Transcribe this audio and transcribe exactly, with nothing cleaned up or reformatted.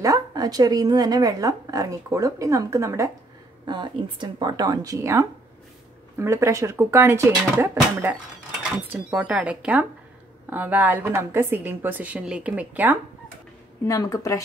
ചെറിയിൽ നിന്ന് തന്നെ വെള്ളം ഇറങ്ങിക്കോളും. ഇനി നമുക്ക് നമ്മുടെ instant pot on ചെയ്യാം. നമ്മൾ പ്രഷർ കുക്കാണ് ചെയ്യുന്നത്. അപ്പം നമ്മുടെ ഇൻസ്റ്റൻറ്റ് പോട്ട് അടയ്ക്കാം. വാൽവ് നമുക്ക് സീലിംഗ് പൊസിഷനിലേക്ക് വെക്കാം. ഇനി നമുക്ക് പ്രഷർ